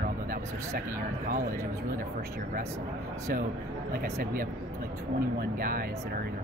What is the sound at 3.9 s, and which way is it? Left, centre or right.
Speech, right.